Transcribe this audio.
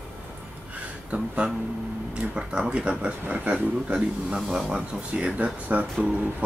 Tentang yang pertama kita bahas Barca dulu. Tadi menang lawan Sociedad 1-0.